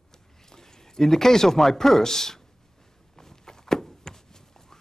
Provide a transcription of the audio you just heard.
In the case of my purse,